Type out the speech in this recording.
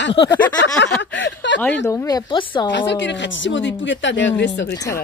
아니, 너무 예뻤어. 5개를 같이 심어도 이쁘겠다. 내가 그랬어. 그렇잖아.